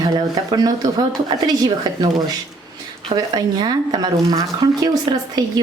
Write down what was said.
હલાવતા પણ નહોતું ફાવતું. આ ત્રીજી વખતનું વોશ. હવે અહીંયા તમારું માખણ કેવું સરસ થઈ ગયું.